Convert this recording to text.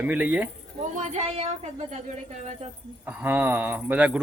જમી લઈએ. બહુ મજા આવી આ વખત બધા જોડે કરવા ચોથની. હા, બધા.